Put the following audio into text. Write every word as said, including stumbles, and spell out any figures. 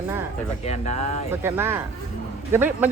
หน้า สแกนได้ สแกนหน้า ยังไม่มัน